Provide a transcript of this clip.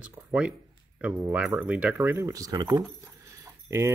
It's quite elaborately decorated, which is kind of cool. And